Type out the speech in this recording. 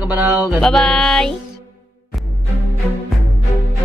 Kabaraw. God Bye-bye.